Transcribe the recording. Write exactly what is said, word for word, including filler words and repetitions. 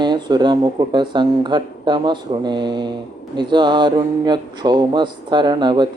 సురముకుట సంఘట్టమసృణే నిజారుణ్యక్షౌమస్థరణవతి.